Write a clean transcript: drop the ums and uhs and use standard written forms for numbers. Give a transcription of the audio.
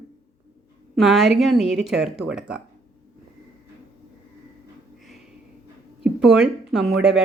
നാരങ്ങ നീര് ചേർത്ത് കൊടുക്കാം. ഇപ്പോൾ നമ്മുടെ